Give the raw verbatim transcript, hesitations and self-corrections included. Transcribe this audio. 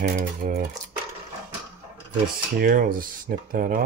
Have uh, this here, we'll just snip that off.